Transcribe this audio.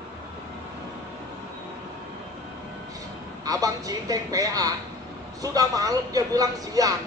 Abang Citeng PA. Sudah malam dia bilang siang.